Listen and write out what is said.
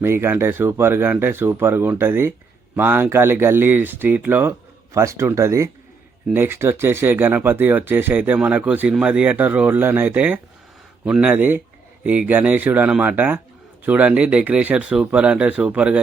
మీకంటే సూపర్గా అంటే సూపర్గా ఉంటుంది. మహంకాళి గల్లీ స్ట్రీట్లో ఫస్ట్ ఉంటుంది. నెక్స్ట్ వచ్చేసి గణపతి వచ్చేసి అయితే మనకు సినిమా థియేటర్ రోడ్లోనైతే ఉన్నది ఈ గణేశుడు అనమాట. చూడండి, డెకరేషన్ సూపర్ అంటే సూపర్గా.